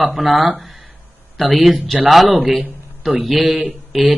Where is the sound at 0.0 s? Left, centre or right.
Centre.